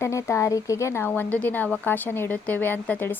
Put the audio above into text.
8ನೇ ತಾರೀಕಿಗೆ ನಾವು ಒಂದು ದಿನ ಅವಕಾಶ ನೀಡುತ್ತೇವೆ ಅಂತ ತಿಳಿಸಿ.